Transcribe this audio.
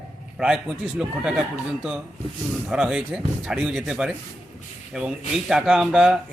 প্রায় 25 লক্ষ টাকা পর্যন্ত ধরা হয়েছে, ছাড়িয়েও যেতে পারে। এবং এই টাকা আমরা